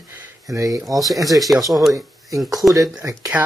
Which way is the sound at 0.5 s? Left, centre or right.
Right.